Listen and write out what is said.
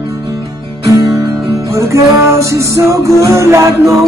What a girl, she's so good like no.